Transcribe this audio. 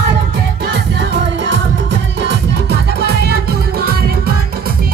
കേൾക്കാത്ത, ഒരു നാവും ചൊല്ലാത്ത കഥ പറയാൻ പുതുമാരൻ.